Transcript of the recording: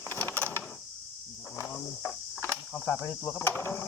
นี่ครับผมทำความสะอาดไปในตัวครับผม